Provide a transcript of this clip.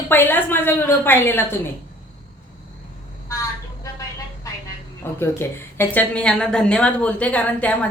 पहिलाच माझा व्हिडिओ पाहिलेला तुम्ही? हा, तुमचा पहिलाच पाहिला मी. ओके. ह्याच्यात मी ह्यांना धन्यवाद बोलते, कारण त्या माझ्या.